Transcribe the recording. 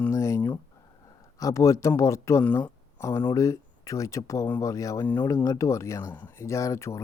നിന്ന് കഴിഞ്ഞു. അപ്പോൾ ഒരുത്തൻ പുറത്ത് വന്നു. അവനോട് ചോദിച്ചപ്പോൾ അവൻ പറയുക, അവനോട് ഇങ്ങോട്ട് പറയുകയാണ്, ഇജാര ചോറ്.